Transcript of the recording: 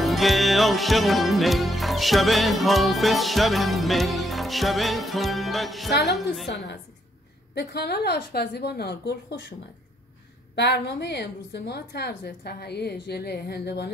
عاشقونه، شب حافظ، شب می، شب تنبک. سلام دوستان عزیز، به کانال آشپزی با نارگل خوش اومدید. برنامه امروز ما طرز تهیه ژله هندوانه.